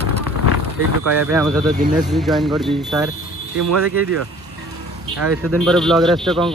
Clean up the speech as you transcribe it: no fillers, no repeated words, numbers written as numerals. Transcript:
ସେଇଠୁ କହିବା ପାଇଁ ଆମ ସହିତ ଦିନେଶ ବି ଜଏନ୍ କରିଦେଇଛି। ସାର୍, ଟିକେ ମୁହଁ ଦେଖେଇ ଦିଅ। ଆଉ ଏତେ ଦିନ ପରେ ବ୍ଲଗ୍ରେ ଆସିଛ, କ'ଣ?